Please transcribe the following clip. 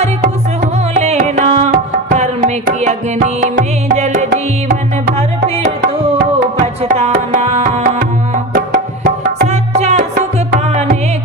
खुश हो लेना। कर्म की अग्नि में जल जीवन भर फिर तू पछताना। सच्चा सुख पाने।